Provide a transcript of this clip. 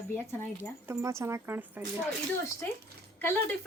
ಚೆನ್ನಾಗಿದ್ಯಾ? ತುಂಬಾ ಚೆನ್ನಾಗಿ ಕಾಣಿಸ್ತಾ ಇದೆ. So, ಇದು ಅಷ್ಟೇ, ಕಲರ್.